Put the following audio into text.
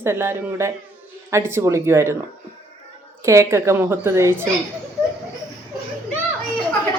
എല്ലാവരും കൂടെ അടിച്ചു പൊളിക്കുമായിരുന്നു. കേക്കൊക്കെ മുഖത്ത് തേച്ചും.